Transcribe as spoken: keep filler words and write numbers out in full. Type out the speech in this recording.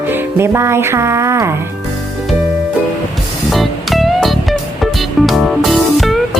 บ๊ายบายค่ะ